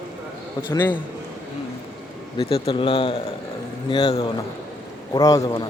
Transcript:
বুঝছো নি? ভিতরে তো নিয়ে যাব না, করাও যাব না।